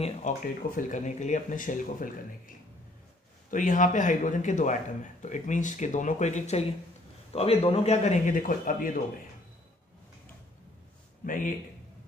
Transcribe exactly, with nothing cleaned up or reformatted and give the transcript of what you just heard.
Octet को fill करने के लिए, अपने शेल को फिल करने के लिए। तो यहाँ पे हाइड्रोजन के दो एटम है, तो it means कि दोनों को एक एक चाहिए। तो अब ये दोनों क्या करेंगे, देखो अब ये दो गए, मैं ये।